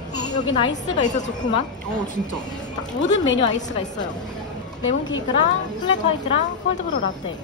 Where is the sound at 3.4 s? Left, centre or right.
Left.